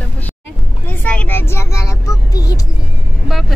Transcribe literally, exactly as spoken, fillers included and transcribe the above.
मी सगळ्या जगाला पप्पी घेतली. बाप.